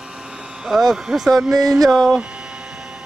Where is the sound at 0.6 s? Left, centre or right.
Centre.